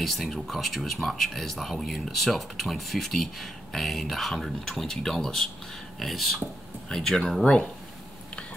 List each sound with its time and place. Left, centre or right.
0.0 s speech: centre
7.4 s speech: left